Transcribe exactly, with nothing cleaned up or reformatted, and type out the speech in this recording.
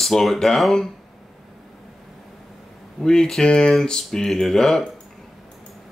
Slow it down. We can speed it up.